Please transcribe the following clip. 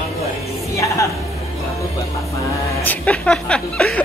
Siap. Satu buat Pak Mas. Satu.